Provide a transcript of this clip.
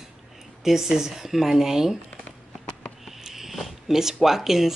This is my name, Miss Watkins.